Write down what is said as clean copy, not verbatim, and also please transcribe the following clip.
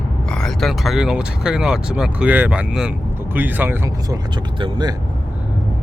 일단 가격이 너무 착하게 나왔지만 그에 맞는 또 그 이상의 상품성을 갖췄기 때문에.